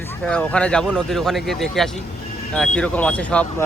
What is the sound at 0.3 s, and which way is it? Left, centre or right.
Speech, centre.